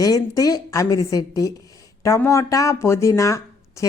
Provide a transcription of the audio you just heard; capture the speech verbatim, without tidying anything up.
జయంతి Amirisetti. Tomato, పుదీనా.